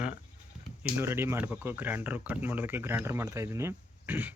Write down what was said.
ಇನ್ನೂ ರೆಡಿ ಮಾಡಬೇಕು. Grinder cut ಮಾಡೋದಕ್ಕೆ ಗ್ರೈಂಡರ್ ಮಾಡ್ತಾಯಿದ್ದೀನಿ.